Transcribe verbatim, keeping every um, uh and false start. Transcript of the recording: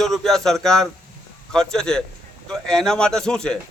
રૂપિયા સરકાર ખર્ચે છે, તો એના માટે શું છે?